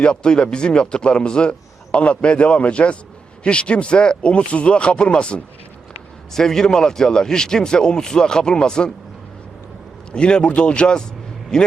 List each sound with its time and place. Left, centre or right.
0.0 s a man's voice: centre
10.1 s a man's voice: centre